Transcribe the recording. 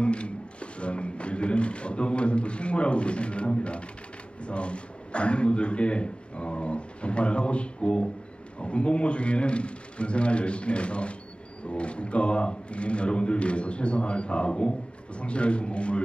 그런 일들은 어떤 부분에서 또 책무라고도 생각을 합니다. 그래서 많은 분들께 전파를 하고 싶고 군복무 중에는 군생활 열심히 해서 또 국가와 국민 여러분들을 위해서 최선을 다하고 또 성실하게 군복무를.